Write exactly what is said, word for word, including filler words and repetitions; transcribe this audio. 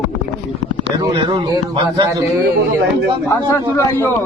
ఎరువులు ఎరువులు మంచి సంచులు. అయ్యో.